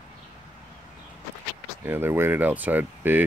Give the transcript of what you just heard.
Yeah, they waited outside.